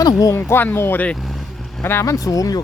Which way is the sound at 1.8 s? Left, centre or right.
Left.